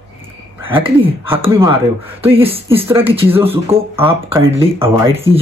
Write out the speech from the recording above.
है कि नहीं, हक भी मार रहे हो। तो इस तरह की चीज़ों को आप काइंडली अवॉइड कीजिए।